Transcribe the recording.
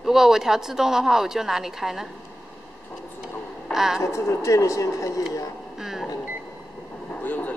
如果我调自动的话，我就哪里开呢？自动。啊。调自动，这里先开液压。嗯。不用这里。